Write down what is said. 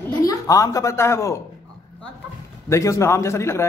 धनिया। आम का पत्ता है वो, देखिए उसमें आम जैसा नहीं लग रहा है।